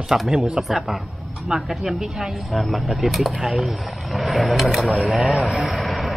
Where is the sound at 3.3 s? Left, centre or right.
Centre.